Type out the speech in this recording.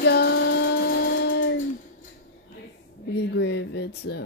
God. We can grave it soon.